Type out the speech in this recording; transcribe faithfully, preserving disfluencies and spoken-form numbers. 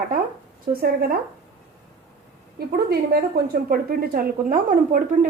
చూసారు కదా. ఇప్పుడు దీని మీద కొంచెం పొడిపిండి చల్లుకుందాం. మనం పొడిపిండి.